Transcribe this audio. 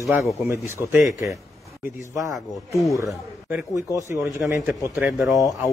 Svago come discoteche, di svago, tour, per cui i costi logicamente potrebbero